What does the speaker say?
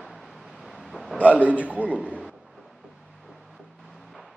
Da lei de Coulomb.